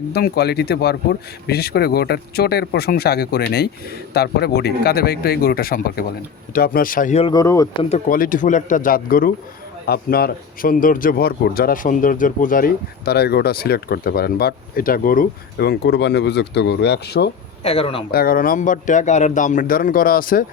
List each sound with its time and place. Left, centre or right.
0.1 s speech: left; by 7.9 s centre
7.9 s speech: left
17.6 s speech: left
18.1 s speech: left